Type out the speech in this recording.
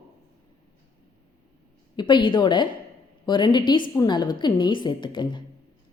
இப்போ இதோட ஒரு 2 டீஸ்பூன் அளவுக்கு நெய் சேர்த்துக்கங்க.